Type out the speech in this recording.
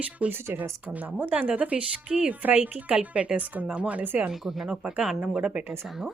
పులుసు చేసేసుకుందాము. దాని తర్వాత ఫిష్కి ఫ్రైకి కలిపి పెట్టేసుకుందాము అనేసి అనుకుంటున్నాను. ఒక పక్క అన్నం కూడా పెట్టేశాను.